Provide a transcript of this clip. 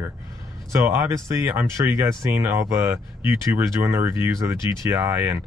So obviously, I'm sure you guys seen all the YouTubers doing the reviews of the GTI, and